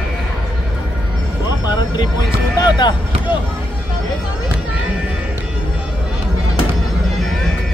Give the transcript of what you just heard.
Oh, parang 3-point shootout ah. Yo.